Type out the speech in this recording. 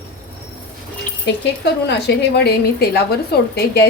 एक एक करून असे हे वडे मी तेलावर सोडते. गॅस.